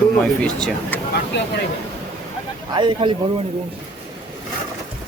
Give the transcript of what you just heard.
My fish છે. આ એ ખાલી ભરવાની રૂમ છે.